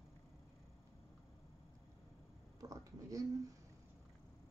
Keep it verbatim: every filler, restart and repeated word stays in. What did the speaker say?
Brock McGinn.